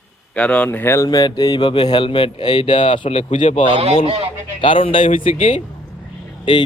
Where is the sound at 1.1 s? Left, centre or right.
Left.